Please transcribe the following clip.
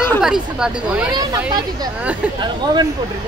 பரிசு பாத்துக்கோங்க. மோகன் போட்டிருக்கு.